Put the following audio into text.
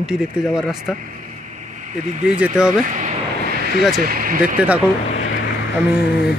দেখতে যাওয়ার রাস্তা, এদিক দিয়েই যেতে হবে। ঠিক আছে, দেখতে থাকো। আমি।